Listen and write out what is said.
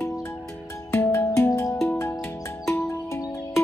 (no speech)